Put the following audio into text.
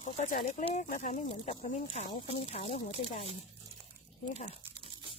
เขาก็จะเล็กๆนะคะ ไม่เหมือนกับขมิ้นขาวขมิ้นขาวเนี่ยหัวจะใหญ่ นี่ค่ะ